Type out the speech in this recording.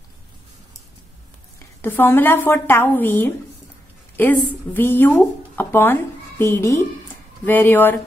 The formula for tau V is VU upon PD, where your